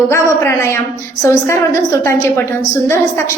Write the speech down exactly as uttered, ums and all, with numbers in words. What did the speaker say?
योगा व प्राणायाम, संस्कारवर्धन स्त्रोतांचे पठण, सुंदर हस्ताक्षर.